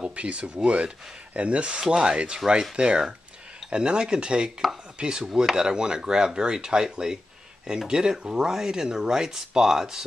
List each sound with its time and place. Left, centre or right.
0.0 s speech: right; by 10.0 s centre